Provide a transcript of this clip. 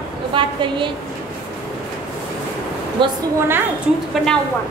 વાત કરીએ વસ્તુઓના જૂથ બનાવવા.